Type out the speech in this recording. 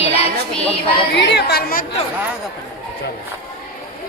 Video మొత్తం.